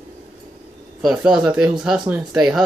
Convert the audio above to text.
For the fellas out there who's hustling, stay hustling.